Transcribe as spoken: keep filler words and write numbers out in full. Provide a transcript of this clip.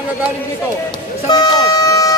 Gagaling dito. Isa dito.